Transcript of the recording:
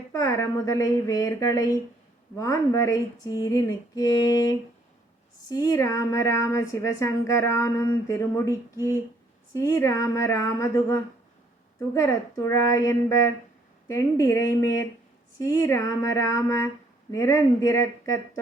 அறமுதலை வேர்களை வான்வரைச் சீரினுக்கே. சீராம ராம சிவசங்கரானுந் திருமுடிக்கு சீராம ராமதுகரத்துழா என்பர் தெண்டிரைமேற் சீராம ராம நிரந்திரக்கத்.